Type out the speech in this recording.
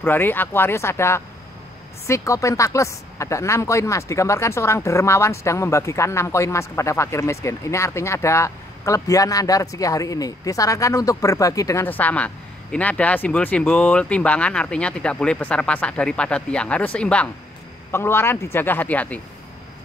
Februari Aquarius ada Six of Pentacles, ada 6 koin emas. Digambarkan seorang dermawan sedang membagikan 6 koin emas kepada fakir miskin. Ini artinya ada kelebihan Anda rezeki hari ini. Disarankan untuk berbagi dengan sesama. Ini ada simbol-simbol timbangan, artinya tidak boleh besar pasak daripada tiang. Harus seimbang. Pengeluaran dijaga hati-hati.